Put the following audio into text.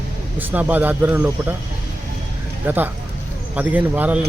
హుస్నాబాద్ ఆధ్వర్యం లోపల గత 15 వారాల.